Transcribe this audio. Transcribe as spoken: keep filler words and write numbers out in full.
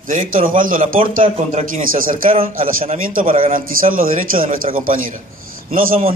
De Héctor Osvaldo Laporta contra quienes se acercaron al allanamiento para garantizar los derechos de nuestra compañera. No somos